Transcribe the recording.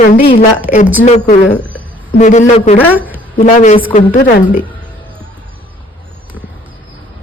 అండి, ఇలా ఎడ్జ్లో కూడా మిడిల్లో కూడా ఇలా వేసుకుంటూ రండి.